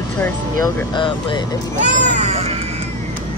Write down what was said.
Turn some yogurt up, but it's.